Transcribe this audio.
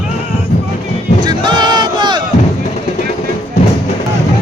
జిందాబాద్.